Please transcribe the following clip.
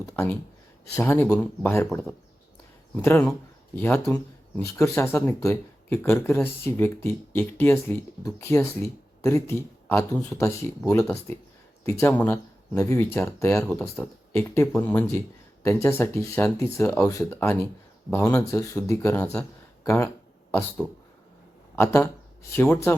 आणि शहाणे बनून बाहेर पडतात. मित्रांनो, ह्यातून निष्कर्ष असाच निघतोय की कर्क राशीची व्यक्ती एकटी असली, दुःखी असली तरी ती आतून स्वतःशी बोलत असते. तिच्या मनात नवे विचार तयार होत असतात. एकटेपण म्हणजे त्यांच्यासाठी शांतीचं औषध आणि भावनांचं शुद्धीकरणाचा काळ असतो. आता शेवटचा.